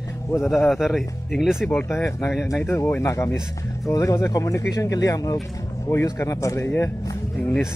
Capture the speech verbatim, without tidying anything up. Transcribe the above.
वो ज़्यादातर इंग्लिश ही बोलता है, नहीं तो वो नागामीज। तो उसके बाद कम्युनिकेशन के लिए हम लोग वो यूज़ करना पड़ रही है इंग्लिश।